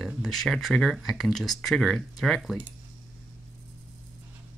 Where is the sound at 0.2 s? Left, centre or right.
Centre.